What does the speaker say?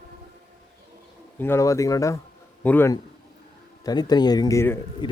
இங்கே பார்த்தீங்கன்னா முருகன் தனித்தனியாக இங்கே.